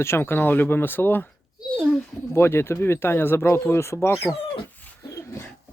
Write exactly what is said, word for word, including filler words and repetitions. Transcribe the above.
Глядачам каналу Любиме Село. Бодя, тобі вітання, забрав твою собаку.